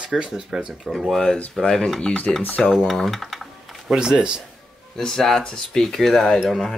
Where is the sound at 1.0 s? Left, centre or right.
Centre.